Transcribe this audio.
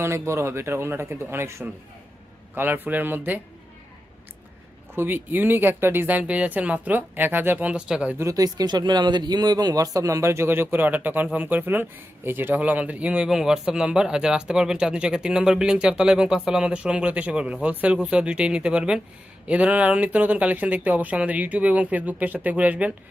অনেক বড় হবে। এটার ওড়নাটা কিন্তু অনেক সুন্দর, কালারফুলের মধ্যে খুবই ইউনিক একটা ডিজাইন পেয়ে যাচ্ছেন মাত্র 1050 টাকা। দ্রুত স্ক্রিনশট মেরে আমাদের ইমো এবং হোয়াটসঅ্যাপ নাম্বারে যোগাযোগ করে অর্ডারটা কনফার্ম করে ফেলুন। এই যেটা হলো আমাদের ইমো এবং হোয়াটসঅ্যাপ নাম্বার। আর যারা আসতে পারবেন, চাঁদনি চকের 3 নম্বর বিল্ডিং, চারতলা এবং পাঁচতলা আমাদের শোরুমগুলোতে এসে পারবেন। হোলসেল খুচরা দুইটাই নিতে পারবেন। এ ধরনের আরও নিত্য নতুন কালেকশন দেখতে অবশ্যই আমাদের ইউটিউব এবং ফেসবুক পেজটাতে ঘুরে আসবেন।